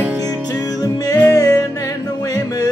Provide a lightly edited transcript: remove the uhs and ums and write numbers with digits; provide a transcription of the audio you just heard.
Thank you to the men and the women.